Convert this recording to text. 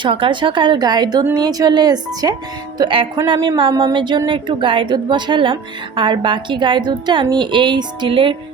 সকাল সকাল গায়ে দুধ নিয়ে চলে এসছে। তো এখন আমি মামামের জন্য একটু গায়ে দুধ বসালাম, আর বাকি গায়ে দুধটা আমি এই স্টিলের